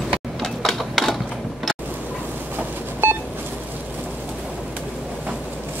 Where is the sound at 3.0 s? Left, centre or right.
Right.